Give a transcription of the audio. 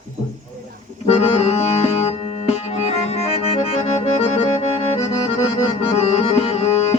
(no speech)